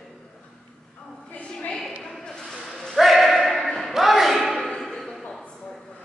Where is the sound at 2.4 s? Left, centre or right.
Centre.